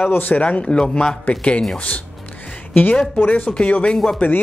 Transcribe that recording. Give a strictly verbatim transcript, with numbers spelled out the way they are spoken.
Serán los más pequeños. Y es por eso que yo vengo a pedir.